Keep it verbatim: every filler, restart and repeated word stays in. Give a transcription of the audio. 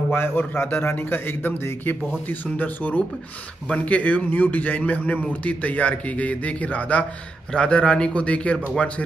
हुआ है और राधा रानी का एकदम देखिए बहुत ही सुंदर स्वरूप बनके एवं न्यू डिजाइन में हमने मूर्ति तैयार की गई है। देखिए राधा राधा रानी को देखिए और भगवान श्री।